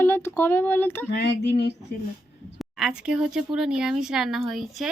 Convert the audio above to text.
বলো তো, কবে বলো তো? হ্যাঁ, একদিন এসেছিল। আজকে হচ্ছে পুরো নিরামিষ রান্না হয়েছে।